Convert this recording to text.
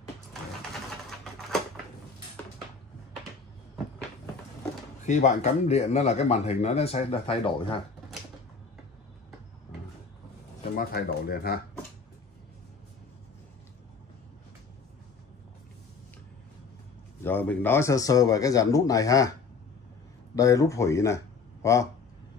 Khi bạn cắm điện nó là cái màn hình nó sẽ thay đổi ha. Cho nó thay đổi liền ha. Rồi mình nói sơ sơ về cái dàn nút này ha. Đây nút hủy này, phải không?